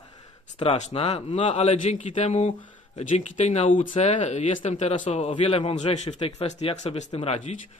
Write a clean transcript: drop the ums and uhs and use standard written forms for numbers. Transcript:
straszna. No ale dzięki temu, dzięki tej nauce jestem teraz o wiele mądrzejszy w tej kwestii, jak sobie z tym radzić.